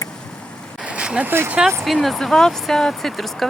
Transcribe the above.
На той час він називався, цей Трускавець.